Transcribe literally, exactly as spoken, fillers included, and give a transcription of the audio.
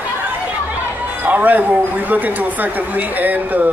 All right, well, we're looking to effectively end the